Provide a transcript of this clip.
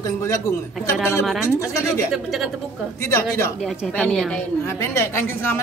Bukan jagung. Acara lamaran. Jangan terbuka. Tidak, tidak. Di Aceh Tamiang. Nah, pendek kancing selama.